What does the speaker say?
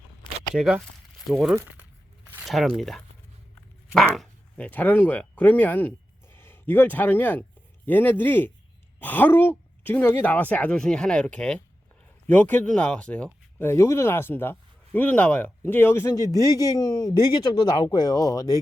제가 요거를 자릅니다. 빵! 네, 자르는 거예요. 그러면 이걸 자르면 얘네들이 바로 지금 여기 나왔어요. 아들순이 하나 이렇게. 여기도 나왔어요. 네, 여기도 나왔습니다. 여기도 나와요. 이제 여기서 이제 4개 정도 나올 거예요.